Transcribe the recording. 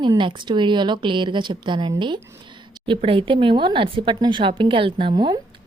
నేను నెక్స్ట్ వీడియోలో క్లియర్గా చెప్తానండి. ఇప్పుడైతే మేము నర్సీపట్నం షాపింగ్కి వెళ్తున్నాము.